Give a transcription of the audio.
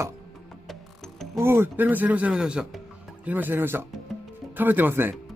おお、やりました、やりました、やりました。やりました、やりました。食べてますね。